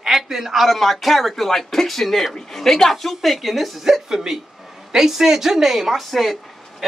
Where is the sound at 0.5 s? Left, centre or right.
Centre.